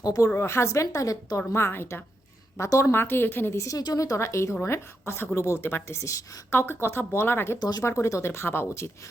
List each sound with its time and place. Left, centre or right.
0.0 s a woman's voice: left
0.3 s speech: left
1.5 s a woman's voice: left
3.6 s speech: left
7.6 s speech: left
7.9 s speech: left